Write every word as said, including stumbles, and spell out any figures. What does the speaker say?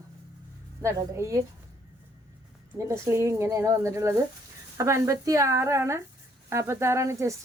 ഇതാട്ടോ കൈ. ഇതിന്റെ സ്ലീവ് ഇങ്ങനെയാണ് വന്നിട്ടുള്ളത്. അപ്പോൾ അൻപത്തി ആറാണ്, നാൽപ്പത്താറാണ് ചെസ്റ്റ്.